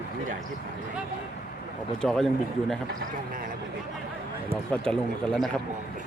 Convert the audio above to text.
อบจก็ยังบุกอยู่นะครับ เดี๋ยวเราก็จะลงกันแล้วนะครับ